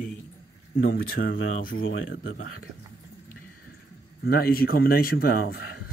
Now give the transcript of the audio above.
The non-return valve right at the back. And that is your combination valve.